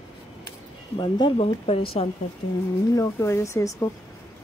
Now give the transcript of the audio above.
बंदर बहुत परेशान करते हैं, उन्हीं लोगों की वजह से इसको।